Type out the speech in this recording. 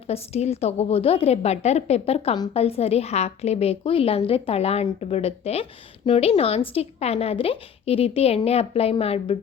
ಅಥವಾ ಸ್ಟೀಲ್ ತೊಗೋಬೋದು, ಆದರೆ butter paper compulsory ಹಾಕಲೇಬೇಕು, ಇಲ್ಲಾಂದರೆ ತಳ ಅಂಟ್ಬಿಡುತ್ತೆ. ನೋಡಿ, non stick PAN ಆದರೆ ಈ ರೀತಿ ಎಣ್ಣೆ ಅಪ್ಲೈ ಮಾಡಿಬಿಟ್ಟು.